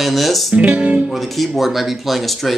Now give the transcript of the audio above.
This, or the keyboard might be playing a straight.